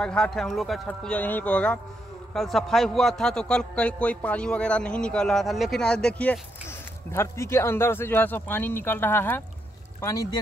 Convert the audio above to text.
घाट है, हम लोग का छठ पूजा यहीं पर होगा। कल सफाई हुआ था तो कल कहीं कोई पानी वगैरह नहीं निकल रहा था, लेकिन आज देखिए धरती के अंदर से जो है सो पानी निकल रहा है। पानी देख।